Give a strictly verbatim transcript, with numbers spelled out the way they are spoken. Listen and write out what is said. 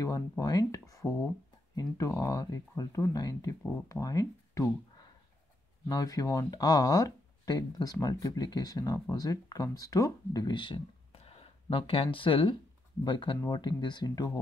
One point four into R equal to ninety-four point two. Now if you want R, take this multiplication opposite comes to division. Now cancel by converting this into whole.